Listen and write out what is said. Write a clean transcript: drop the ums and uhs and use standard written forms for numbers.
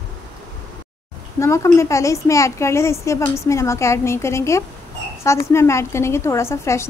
नमक हमने पहले इसमें ऐड कर लिया था, इसलिए अब हम इसमें नमक ऐड नहीं करेंगे। साथ इसमें हम ऐड करेंगे थोड़ा सा फ्रेश।